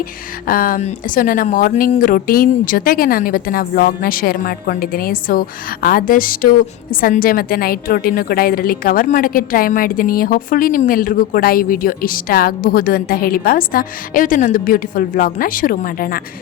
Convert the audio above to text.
So ನನ್ನ morning routine ಜೊತೆಗೆ ನಾನು ಇವತ್ತಿನ ವ್ಲಾಗ್ನ ಶೇರ್ ಮಾಡ್ಕೊಂಡಿದ್ದೀನಿ. ಸೊ ಆದಷ್ಟು ಸಂಜೆ ಮತ್ತು ನೈಟ್ ರೊಟೀನು ಕೂಡ ಇದರಲ್ಲಿ ಕವರ್ ಮಾಡೋಕ್ಕೆ ಟ್ರೈ ಮಾಡಿದ್ದೀನಿ. ಹೋಪ್ಫುಲಿ ನಿಮ್ಮೆಲ್ರಿಗೂ ಕೂಡ ಈ ವಿಡಿಯೋ ಇಷ್ಟ ಆಗಬಹುದು ಅಂತ ಹೇಳಿ ಭಾವಿಸ್ತಾ ಇವತ್ತಿನೊಂದು ಬ್ಯೂಟಿಫುಲ್ ವ್ಲಾಗ್ನ ಶುರು ಮಾಡೋಣ.